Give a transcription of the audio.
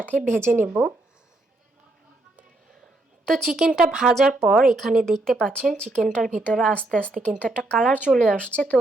ভেজে নেব। তো চিকেনটা ভাজার পর এখানে দেখতে পাচ্ছেন চিকেনটার ভিতরে আস্তে আস্তে কিন্তু একটা কালার চলে আসছে। তো